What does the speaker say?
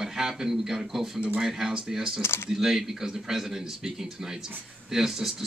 What happened, we got a call from the White House. They asked us to delay because the president is speaking tonight. They asked us to